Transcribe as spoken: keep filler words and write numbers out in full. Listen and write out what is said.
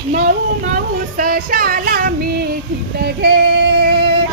मऊ मऊ सशाला मिठीत घे.